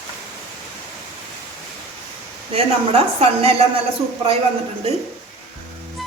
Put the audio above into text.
നമ്മുടെ സണ്ണെല്ലാം നല്ല സൂപ്പറായി വന്നിട്ടുണ്ട്.